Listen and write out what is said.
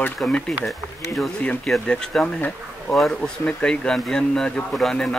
committee है जो CM की अध्यक्षता में है और उसमें कई गांधीयन जो पुराने